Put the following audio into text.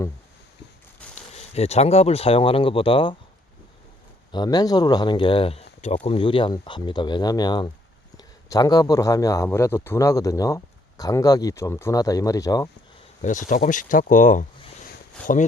예, 장갑을 사용하는 것보다 맨손으로 하는 게 조금 유리합니다. 왜냐하면 장갑으로 하면 아무래도 둔하거든요. 감각이 좀 둔하다 이 말이죠. 그래서 조금씩 잡고.